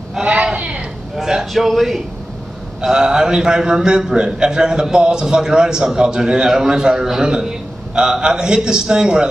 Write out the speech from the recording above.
Is that Jolene? I don't even remember it. After I had the balls to fucking write a song called Jolene, I don't know if I remember it. I've hit this thing where